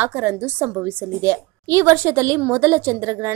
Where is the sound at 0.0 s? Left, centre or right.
Right.